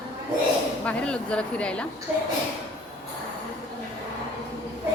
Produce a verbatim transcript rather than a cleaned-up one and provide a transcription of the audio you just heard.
बाहेर आलो जरा फिरायला.